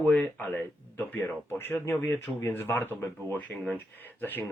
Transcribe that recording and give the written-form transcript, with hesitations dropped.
Ale dopiero po średniowieczu, więc warto by było zasięgnąć.